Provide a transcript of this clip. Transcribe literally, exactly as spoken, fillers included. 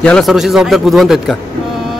याला सर्वस्वी जबाबदार बुधवंत आहेत का? अं,